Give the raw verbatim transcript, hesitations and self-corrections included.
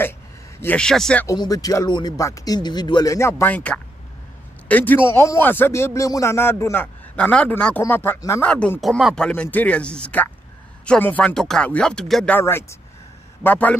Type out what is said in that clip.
Yɛhwɛ sɛ ɔmo bɛtua loan back individually, ɛnyɛ aban ka. Enti no ɔmo a sɛbi ebile mu Nana Addo na Nana Addo na akɔma pa Nana Addo nkɔma parliamentarians sika so ɔmo fa ntɔ car. We have to get that right, but.